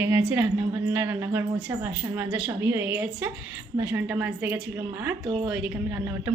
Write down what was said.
হয়ে গেছে রান্না বান্না, রান্নাঘর মোছা, বাসন মাজা সবই হয়ে গেছে। বাসনটা মাজতে গেছিলো মা, তো এদিকে আমি রান্নাঘরটা।